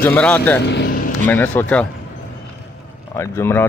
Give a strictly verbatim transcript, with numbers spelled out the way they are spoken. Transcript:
जुमेरात है, मैंने सोचा आज जुमेरात।